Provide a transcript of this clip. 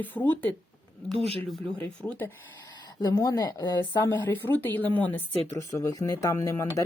Грейпфрути, дуже люблю грейпфрути, лимони, саме грейпфрути і лимони з цитрусових, не там не мандарини.